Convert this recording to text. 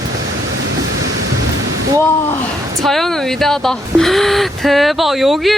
와, 자연은 위대하다. 대박. 여기.